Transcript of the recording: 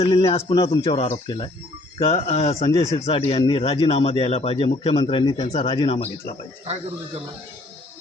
जलीलने आज पुन्हा तुमच्यावर आरोप केला आहे का संजय शिरसाट यांनी राजीनामा द्यायला पाहिजे, मुख्यमंत्र्यांनी त्यांचा राजीनामा घेतला पाहिजे. काय गरज आहे त्याला?